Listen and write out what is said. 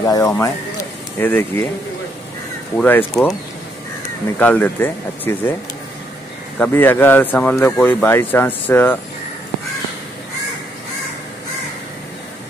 आया हूँ मैं, ये देखिए पूरा इसको निकाल देते अच्छे से। कभी अगर समझ लो कोई बाई चांस।